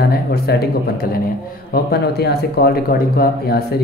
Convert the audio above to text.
जाना है और सेटिंग ओपन कर लेनी है। ओपन होती है यहाँ से कॉल रिकॉर्डिंग को आप यहाँ से।